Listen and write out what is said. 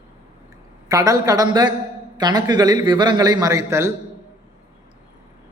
கடல் கடந்த கணக்குகளில் விவரங்களை மறைத்தல்.